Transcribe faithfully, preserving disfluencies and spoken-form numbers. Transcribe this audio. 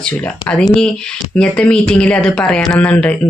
അതിനി ഇന്നത്തെ മീറ്റിങ്ങിൽ അത് പറയണമെന്നുണ്ട്.